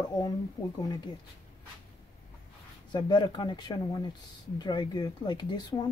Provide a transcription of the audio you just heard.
Ohm we're gonna get. It's a better connection when it's dry good like this one.